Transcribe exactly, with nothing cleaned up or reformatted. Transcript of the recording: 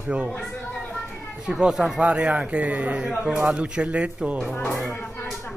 Si possano fare anche all'uccelletto.